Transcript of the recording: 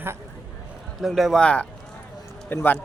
ฮะ เนื่องด้วยว่า เป็นวัน